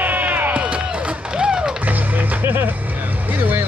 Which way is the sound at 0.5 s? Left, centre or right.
Right.